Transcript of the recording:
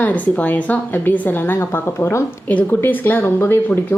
அரிசி பாயசம் எப்படி செய்யலாம் தாங்க பார்க்க போகிறோம். இது குட்டீஸ்க்கெலாம் ரொம்பவே பிடிக்கும்.